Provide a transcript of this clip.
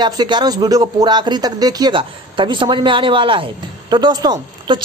आपसे कह रहा हूँ इस वीडियो को पूरा आखिरी तक देखिएगा, तभी समझ में आने वाला है। तो दोस्तों, तो।